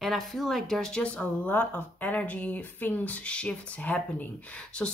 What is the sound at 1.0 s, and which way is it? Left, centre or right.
Speech, left.